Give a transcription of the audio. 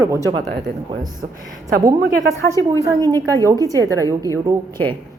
먼저 받아야 되는 거였어. 자, 몸무게가 45 이상이니까 여기지 얘들아. 여기 요렇게.